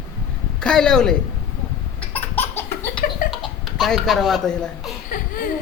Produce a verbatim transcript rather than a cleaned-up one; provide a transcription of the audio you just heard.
काय लावलंय? काय करावं आता हिला?